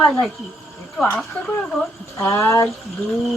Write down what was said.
হয় নাকি? একটু আস্তে করে বল। 1 2।